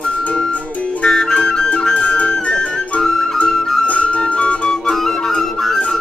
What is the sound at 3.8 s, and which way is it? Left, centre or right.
Flute, left.